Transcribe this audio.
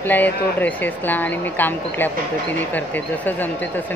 येतो ड्रेसेसला आणि मी काम कुठल्या पद्धतीने करते, जसं जमते तसं.